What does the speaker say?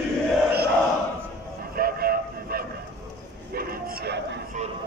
Uwaga, uwaga. Policja informuje.